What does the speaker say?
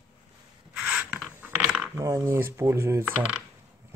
Но они используются.